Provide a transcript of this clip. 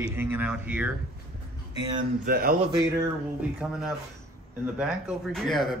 Hanging out here, and the elevator will be coming up in the back over here. Yeah, the